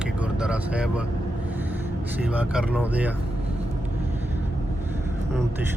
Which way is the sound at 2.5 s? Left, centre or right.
Centre.